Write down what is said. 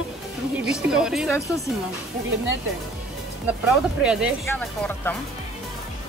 И вижте колко соя сос има. Погледнете. Направо да преядеш. Сега на хората.